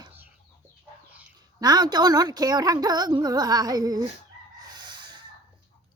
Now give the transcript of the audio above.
หนาวโจนฮอดแข้วทั้งเทิงเอ้ย